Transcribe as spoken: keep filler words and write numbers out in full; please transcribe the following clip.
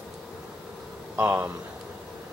Um.